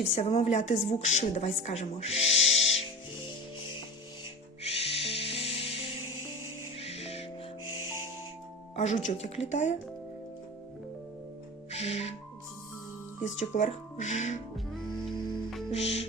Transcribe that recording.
Вимовляти звук Ш. Давай скажемо Ш. Ш. А жучок як літає? Ж. Язичок вверх. Ж. Ж.